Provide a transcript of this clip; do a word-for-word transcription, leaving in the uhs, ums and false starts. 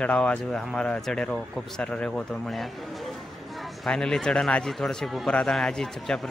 चढ़ाव आज हमारा चढ़ेरो खूब सारा रेगो तो मळ्या। फाइनली चढ़न आजी थोड़ा से ऊपर आता, आजी छपचा।